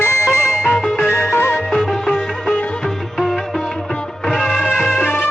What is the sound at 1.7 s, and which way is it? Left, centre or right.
Music, centre.